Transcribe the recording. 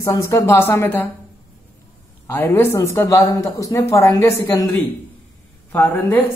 संस्कृत भाषा में था, आयुर्वेद संस्कृत भाषा में था। उसने फरंगे सिकंदरी, फरंगे